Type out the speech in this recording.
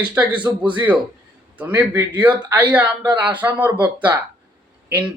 জিনিসটা কিছু বুঝিও। তুমি ভিডিওত আইয়া আমরার আসামর বক্তা।